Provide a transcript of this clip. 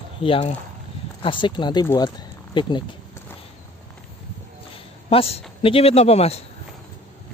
Yang asik nanti buat piknik. Mas, niki wit napa, Mas?